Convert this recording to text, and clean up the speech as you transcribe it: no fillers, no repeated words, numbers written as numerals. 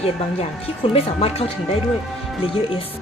เอียดบางอย่างที่คุณไม่สามารถเข้าถึงได้ด้วย Layer S.